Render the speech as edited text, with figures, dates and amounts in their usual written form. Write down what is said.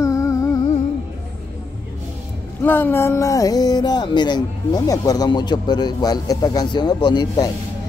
La, la, la, era. Miren, no me acuerdo mucho, pero igual esta canción es bonita.